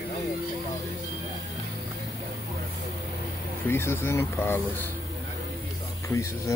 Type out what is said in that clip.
Caprices and Impalas. Caprices and